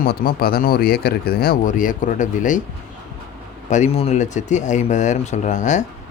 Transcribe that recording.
மொத்தமாக 11 ஏக்கர் இருக்குதுங்க. ஒரு ஏக்கரோட விலை 13,50,000 சொல்கிறாங்க.